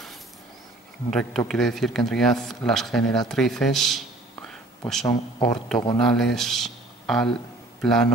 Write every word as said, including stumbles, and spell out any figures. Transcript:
Recto quiere decir que en realidad las generatrices pues son ortogonales al plano.